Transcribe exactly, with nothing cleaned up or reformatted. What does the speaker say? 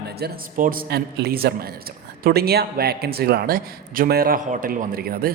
Manager, sports and leisure manager തുടങ്ങിയ വാക്കൻസികളാണ് Jumeirah ഹോട്ടലിൽ വന്നിരിക്കുന്നത്.